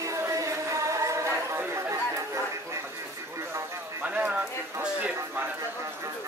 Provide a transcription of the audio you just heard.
معناها مش معناها.